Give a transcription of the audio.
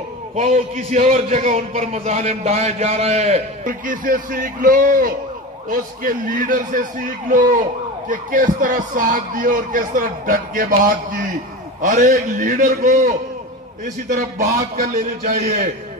ख्वाह वो किसी और जगह, उन पर मजालिम ढाया जा रहा है। तुर्की से सीख लो, उसके लीडर से सीख लो कि किस तरह साथ दिया और किस तरह डट के बात की। हर एक लीडर को इसी तरह बात कर लेनी चाहिए।